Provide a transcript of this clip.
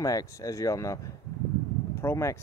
Max, as you all know, ProMaxx